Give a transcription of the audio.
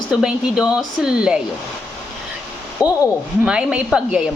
22, Leo. Oo, may maipagyayabang.